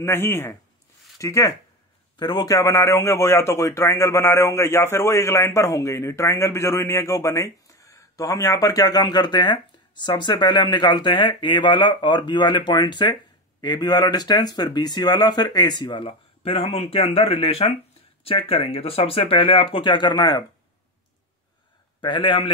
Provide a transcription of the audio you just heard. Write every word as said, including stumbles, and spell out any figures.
नहीं है, ठीक है। फिर वो क्या बना रहे होंगे, वो या तो कोई ट्रायंगल बना रहे होंगे या फिर वो एक लाइन पर होंगे ही नहीं। ट्रायंगल भी जरूरी नहीं है कि वो बने। तो हम यहाँ पर क्या काम करते हैं, सबसे पहले हम निकालते हैं ए वाला और बी वाले पॉइंट से ए बी वाला डिस्टेंस, फिर बी सी वाला, फिर ए सी वाला, फिर हम उनके अंदर रिलेशन चेक करेंगे। तो सबसे पहले आपको क्या करना है, अब पहले हम।